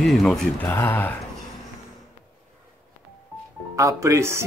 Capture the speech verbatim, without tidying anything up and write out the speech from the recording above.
Novidade. Aprecie.